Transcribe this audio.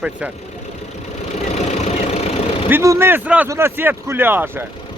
Він униз зразу на сітку ляже.